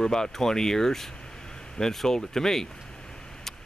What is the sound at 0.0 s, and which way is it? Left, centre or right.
Speech, centre.